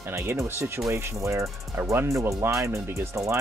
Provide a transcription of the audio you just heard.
And I get into a situation where I run into a lineman because the